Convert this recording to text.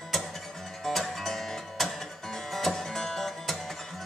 (no speech)